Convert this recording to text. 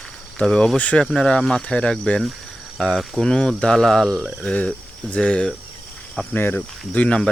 তবে অবশ্যই আপনারা মাথায় রাখবেন, কোনো দালাল যে আপনার 2 নাম্বার।